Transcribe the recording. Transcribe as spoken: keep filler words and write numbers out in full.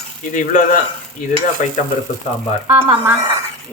இது இவ்வளோதான். இதுதான் பைத்தம்பருப்பு சாம்பார். ஆமாம்மா.